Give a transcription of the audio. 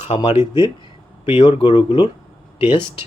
খামারিদের পিওর গরুগুলোর টেস্ট।